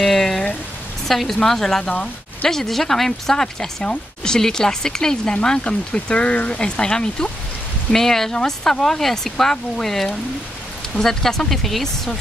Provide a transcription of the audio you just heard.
Sérieusement, je l'adore. Là, j'ai déjà quand même plusieurs applications. J'ai les classiques, là, évidemment, comme Twitter, Instagram et tout. Mais j'aimerais savoir c'est quoi vos applications préférées sur